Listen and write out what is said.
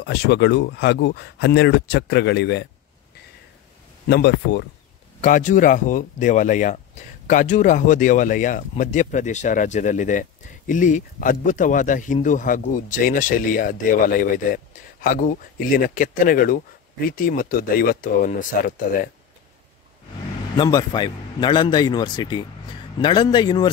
ಅಶ್ವಗಳು ಹಾಗೂ 12 ಚಕ್ರಗಳಿವೆ. ನಂಬರ್ 4, ಖಜುರಾಹೋ ದೇವಾಲಯ. ಖಜುರಾಹೋ ದೇವಾಲಯ ಮಧ್ಯಪ್ರದೇಶ ರಾಜ್ಯದಲ್ಲಿದೆ. ಇಲ್ಲಿ ಅದ್ಭುತವಾದ ಹಿಂದೂ ಹಾಗೂ ಜೈನ ಶೈಲಿಯ ದೇವಾಲಯವಿದೆ ಹಾಗೂ ಇಲ್ಲಿನ ಕೆತ್ತನೆಗಳು ಪ್ರೀತಿ ಮತ್ತು ದೈವತ್ವವನ್ನು ಸಾರುತ್ತದೆ. Number 5, Nalanda university. Nalanda university.